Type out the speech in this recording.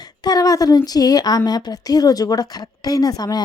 తర్వాత నుంచి ఆమె ప్రతిరోజు కూడా కరెక్ట్ అయిన సమయానికి.